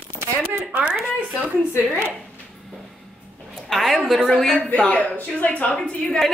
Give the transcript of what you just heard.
Aren't I so considerate? I literally thought she was like talking to you guys.